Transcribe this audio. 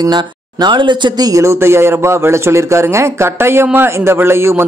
4,75,000 ரூபாய் விலை சொல்லியிருக்காருங்க. கட்டாயமா இந்த விலையும்.